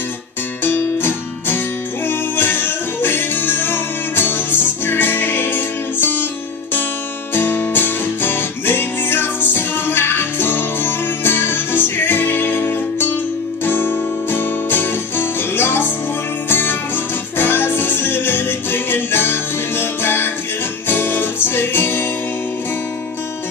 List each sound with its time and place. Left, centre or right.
0.7 s music: left
7.3 s music: left
13.7 s music: left